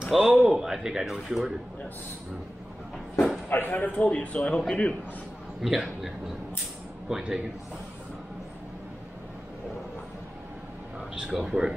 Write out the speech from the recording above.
Oh, I think I know what you ordered. Yes. I kind of told you, so I hope you do. Yeah. Point taken. I'll just go for it.